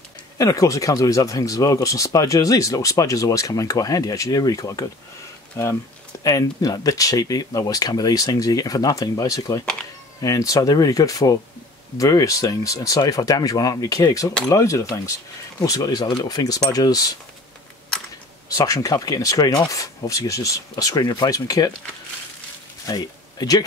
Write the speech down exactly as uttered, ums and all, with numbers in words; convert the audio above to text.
And of course it comes with these other things as well. Got some spudgers. These little spudgers always come in quite handy actually. They're really quite good. Um, and you know, they're cheap. They always come with these things you get for nothing basically. And so they're really good for various things. And so if I damage one, I don't really care because I've got loads of the things. Also got these other little finger spudgers. Suction cup getting the screen off. Obviously it's just a screen replacement kit. A ejection.